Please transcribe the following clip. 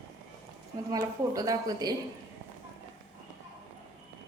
मग तुम्हाला फोटो दाखवते.